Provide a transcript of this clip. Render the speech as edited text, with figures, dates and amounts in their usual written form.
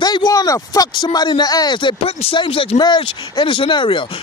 They want to fuck somebody in the ass. They're putting same-sex marriage in a scenario.